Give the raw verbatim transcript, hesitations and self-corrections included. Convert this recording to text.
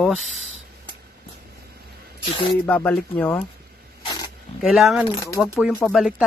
Tapos, ito ibabalik nyo. Kailangan, wag po yung pabaliktad.